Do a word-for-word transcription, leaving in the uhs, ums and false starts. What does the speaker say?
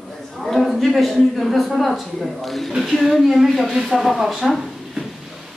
Dördüncü, beşinci günde sonra açıldı. İki öğün yemek yapayım sabah akşam.